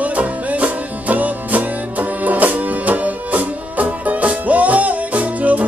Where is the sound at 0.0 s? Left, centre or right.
Right.